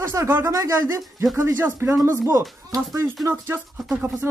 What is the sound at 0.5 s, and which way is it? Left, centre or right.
Speech, right.